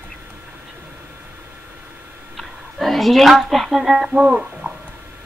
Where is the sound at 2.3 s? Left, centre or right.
Centre.